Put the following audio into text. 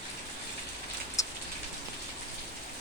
(no speech)